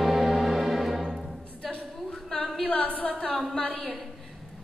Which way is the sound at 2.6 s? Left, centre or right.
Left.